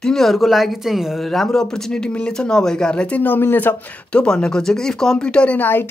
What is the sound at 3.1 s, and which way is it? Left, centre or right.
Speech, left.